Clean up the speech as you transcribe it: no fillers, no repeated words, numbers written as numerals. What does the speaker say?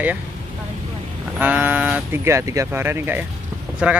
Ya. Tiga varian nih Kak ya. Serah.